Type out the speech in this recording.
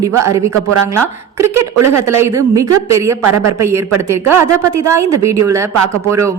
முடிவை அறிவிக்க போறாங்களா? கிரிக்கெட் உலகத்துல இது மிகப்பெரிய பரபரப்பை ஏற்படுத்தியிருக்கு. அதை பத்தி தான் இந்த வீடியோல பார்க்க போறோம்.